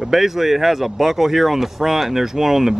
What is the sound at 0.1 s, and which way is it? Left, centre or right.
Speech, centre.